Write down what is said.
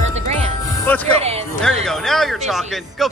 The Grand. Let's go. There you go. Now you're talking. Go.